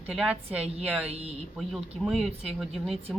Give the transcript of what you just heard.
Вентиляція є, і поїлки миються, і годівниці.